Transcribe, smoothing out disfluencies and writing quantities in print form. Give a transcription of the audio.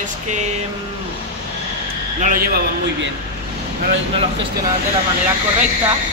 Es que no lo llevaban muy bien, no lo gestionaban de la manera correcta.